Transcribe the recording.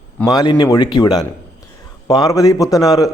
മാലിന്യം ഒഴുക്കിവിടാനും. പാർവതി പുത്തനാറ്